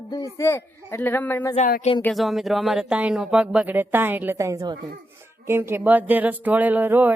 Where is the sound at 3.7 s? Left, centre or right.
Right.